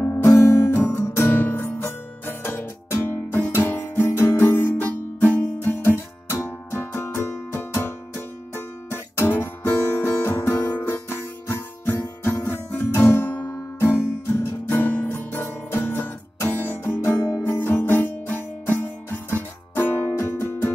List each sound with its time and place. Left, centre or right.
0.0 s music: left